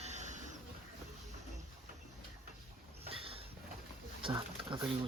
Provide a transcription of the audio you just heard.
Так, така тарілочка.